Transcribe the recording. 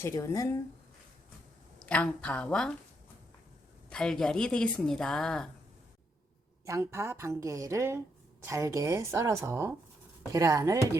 재료는 양파와 달걀이 되겠습니다. 양파 반 개를 잘게 썰어서 계란을